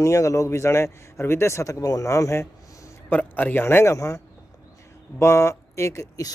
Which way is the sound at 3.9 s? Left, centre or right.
Left.